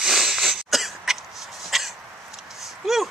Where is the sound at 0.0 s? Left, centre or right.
Centre.